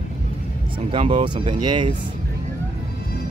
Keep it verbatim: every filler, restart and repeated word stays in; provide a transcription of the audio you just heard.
Some gumbo, some beignets.